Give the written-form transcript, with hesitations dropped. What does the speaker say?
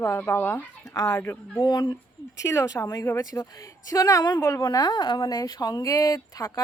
বাবা। আর বোন ছিল, সাময়িকভাবে ছিল, ছিল না এমন বলবো না, মানে সঙ্গে থাকা।